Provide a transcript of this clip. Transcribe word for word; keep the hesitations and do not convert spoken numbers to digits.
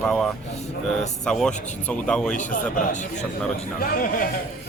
Z całości, co udało jej się zebrać przed narodzinami.